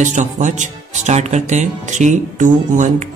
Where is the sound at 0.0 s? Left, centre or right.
Right.